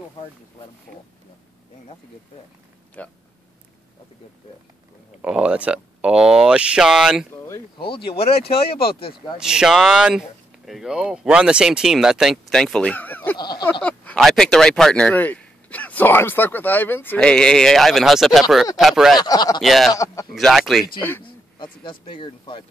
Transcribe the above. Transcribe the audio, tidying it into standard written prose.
Go hard, just let him pull. Yeah. Dang, that's a good fish. Yeah. That's a good fish. Oh, that's a... Oh, Sean. Told you. What did I tell you about this guy? Sean. There you go. We're on the same team, thankfully. I picked the right partner. Great. So I'm stuck with Ivan? Seriously? Hey, hey, hey, Ivan, how's the pepperette? Yeah, exactly. That's bigger than 5.